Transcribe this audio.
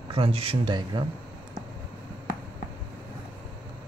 Transition diagram.